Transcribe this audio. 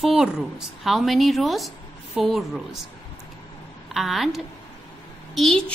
4 rows. How many rows? 4 rows. And each